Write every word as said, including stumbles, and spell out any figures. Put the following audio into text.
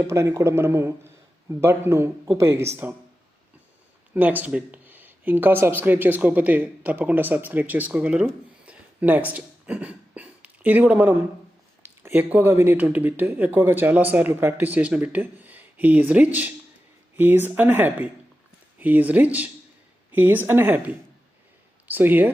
చెప్పడానికి కూడా మనము బట్ను ఉపయోగిస్తాం. నెక్స్ట్ బిట్, ఇంకా సబ్స్క్రైబ్ చేసుకోకపోతే తప్పకుండా సబ్స్క్రైబ్ చేసుకోగలరు. నెక్స్ట్, ఇది కూడా మనం ఎక్కువగా వినేటువంటి బిట్, ఎక్కువగా చాలాసార్లు ప్రాక్టీస్ చేసిన bit. He is rich, he is unhappy. He is rich, he is unhappy. So here.